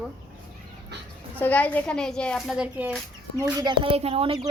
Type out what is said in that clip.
So guys, এখানে যে আপনাদেরকে মুরগি দেখাই, এখানে অনেকগুলো।